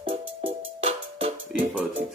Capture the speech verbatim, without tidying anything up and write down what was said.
E four T.